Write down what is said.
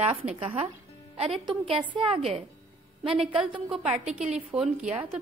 ने कहा, अरे तुम कैसे आ गए? मैंने कल तुमको पार्टी के लिए फोन किया तो।